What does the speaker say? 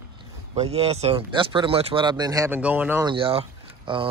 But yeah, so that's pretty much what I've been having going on, y'all.